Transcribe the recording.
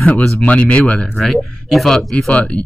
Was Money Mayweather, right? He fought.